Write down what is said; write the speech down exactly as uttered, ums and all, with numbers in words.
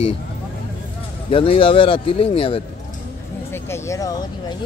Ya no iba a ver a Tilín ni a Betty. Pensé que ayer o ahora iba a ir.